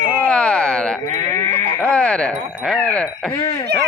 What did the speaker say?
Ada. Ada. Ada.